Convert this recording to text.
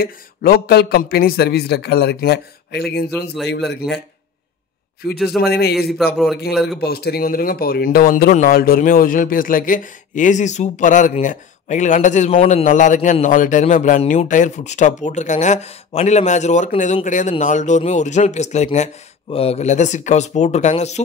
Local company service ரெக்கார்டில் இருக்குங்க. வெஹிக்கிளுக்கு insurance லைவில் இருக்குங்க. ஃபியூச்சர்ஸ் பார்த்தீங்கன்னா ஏசி ப்ராப்பர் ஒர்க்கிங்கில் இருக்குது. பவர் ஸ்டேரிங் வந்துருங்க, பவர் விண்டோ வந்துடும். நாலு டோருமே ஒரிஜினல் பேஸில் இருக்குது. ஏசி சூப்பராக இருக்குங்க. வெஹிக்கிள் அண்டர்சைஸ் மவுண்ட் நல்லா இருக்குங்க. நாலு டயருமே brand new tyre, food stop போட்டிருக்காங்க. வண்டியில் மேஜர் ஒர்க்குன்னு எதுவும் கிடையாது. நாலு டோருமே ஒரிஜினல் பேஸில் இருக்குங்க. Leather seat covers போட்டிருக்காங்க.